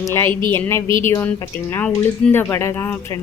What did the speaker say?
இது என்ன வீடியோன்னு பார்த்தீங்கன்னா உளுந்த வடை தான் ஃப்ரெண்ட்ஸ்.